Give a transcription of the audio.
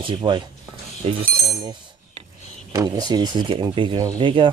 Way. So you just turn this, and you can see this is getting bigger and bigger.